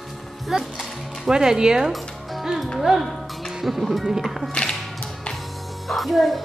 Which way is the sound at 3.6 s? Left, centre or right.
Centre.